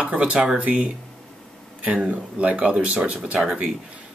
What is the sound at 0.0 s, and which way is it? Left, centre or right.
Speech, right.